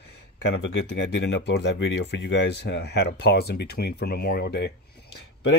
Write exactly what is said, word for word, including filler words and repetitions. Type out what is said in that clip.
Kind of a good thing I didn't upload that video for you guys. Uh, had a pause in between for Memorial Day. But